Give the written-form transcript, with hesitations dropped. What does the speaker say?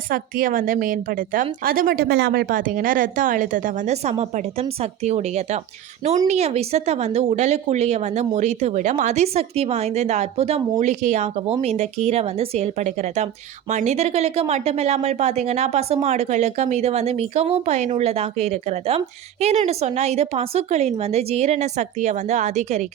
சக்தியை வந்து மேம்படுத்தும். அது மட்டும் இல்லாமல் பார்த்தீங்கன்னா இரத்த அழுத்தத்தை வந்து சமப்படுத்தும் சக்தியுடையது. நுண்ணிய விஷத்தை வந்து உடலுக்குள்ளேயே வந்து முறித்து விடும் அதிசக்தி வாய்ந்த இந்த அற்புத மூலிகையாகவும் இந்த கீரை வந்து செயல்படுகிறது. மனிதர்களுக்கு மட்டுமில்லாமல் பார்த்தீங்கன்னா பசுமாடுகளுக்கும் இது வந்து மிகவும் பயனுள்ளதாக இருக்கிறது. ஏன்னு சொன்னால் இது பசுக்களின் வந்து ஜீரண சக்தியை வந்து அதிகரிக்கும்.